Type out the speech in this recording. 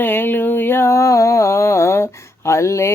హల్లెలూయా.